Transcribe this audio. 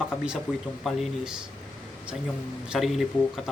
Napakabisa po itong palinis sa inyong sarili po, katawan.